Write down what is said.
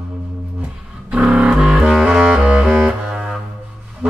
(no speech)